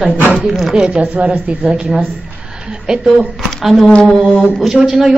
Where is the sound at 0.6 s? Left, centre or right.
Centre.